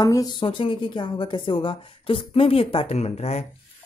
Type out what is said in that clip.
हम ये सोचेंगे कि क्या होगा, कैसे होगा, तो इसमें भी एक पैटर्न बन रहा है।